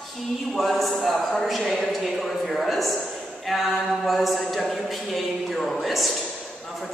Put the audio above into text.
He was a protege of Diego Rivera's and was a WPA muralist for